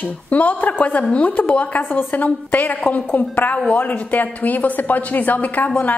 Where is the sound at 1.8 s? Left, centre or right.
Left.